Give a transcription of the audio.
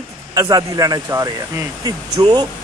आजादी लैना चाह रहे हैं कि जो।